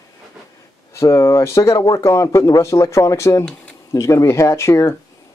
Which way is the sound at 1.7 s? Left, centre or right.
Left.